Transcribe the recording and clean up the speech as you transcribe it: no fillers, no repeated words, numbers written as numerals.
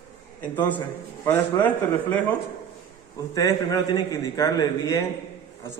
Entonces, para explorar este reflejo, ustedes primero tienen que indicarle bien a su